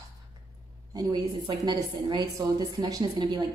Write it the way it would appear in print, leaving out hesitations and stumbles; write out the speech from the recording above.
Anyways, it's like medicine, right? So this connection is going to be like